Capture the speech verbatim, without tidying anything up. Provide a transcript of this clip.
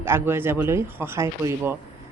আগুৱাই যাবলৈ সহায় কৰিব।